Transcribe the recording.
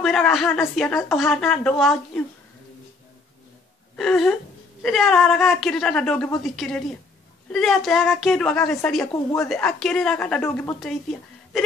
Mwĩraga hana ciana, hana andũ anyu. Rĩrĩa araraga akĩrĩra na ndũngĩmũthikĩrĩria, rĩrĩa ateaga kĩndũ agagĩcaria kũu guothe akĩrĩraga na ndũngĩmũteithia.